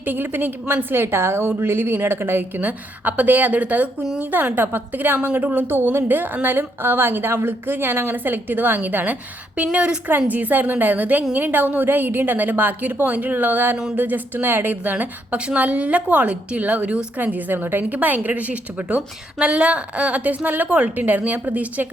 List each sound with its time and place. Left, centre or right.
0.0 s a woman's voice: right
2.6 s a woman's voice: right
5.6 s a woman's voice: right
9.7 s a woman's voice: centre
10.1 s a woman's voice: right